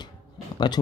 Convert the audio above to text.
પાછું.